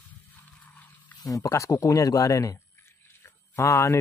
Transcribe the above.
Bekas kukunya juga ada nih. Nah, ini.